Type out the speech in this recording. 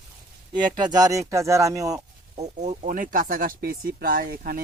এই একটা জার, আমি অনেক কাঁচা ঘাস পেয়েছি প্রায় এখানে।